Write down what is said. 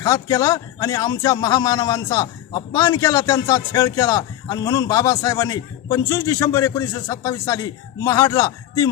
घात केला आणि आमच्या महामानवांचा अपमान केला, त्यांचा छळ केला. आणि म्हणून बाबासाहेबांनी 25 डिसेंबर 1927 साली महाडला ती.